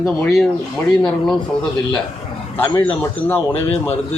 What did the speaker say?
மொழியினர்களும் சொல்கிறது இல்லை. தமிழில் மட்டும்தான் உணவே மருந்து.